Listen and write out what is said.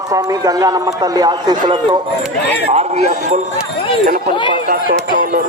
స్వామి గంగానమ్మ తల్లి ఆశీస్సులతో RVS bull చిన్నపల్లిపాట తోటలో.